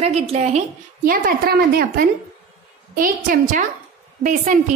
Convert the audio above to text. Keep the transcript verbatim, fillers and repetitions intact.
घेतले आहे. या पात्रामध्ये आपण एक चमचा बेसन पीठ.